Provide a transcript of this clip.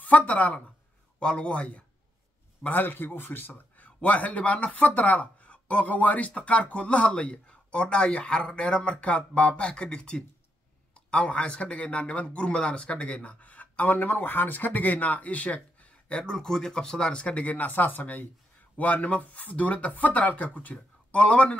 Federaalana waa lagu hayaa. Bal hadalkayga u fiirsada, waa xildhibaano federaala oo khawaariijta qaarkood la hadlaya oo dhahaya: Xarar Dheere markaad baabah ka dhigtiin, aan waxaan iska dhigaynaa niman gurmadaan iska dhigaynaa, ama niman waxaan iska dhigaynaa, ii sheeg, ee dhulkoodii qabsadaan iska dhigaynaa. Saa sameeyey. Waa niman dowladda federaalka ku jira oo laba nin.